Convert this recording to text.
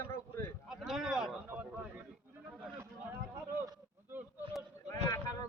ধন্যবাদ।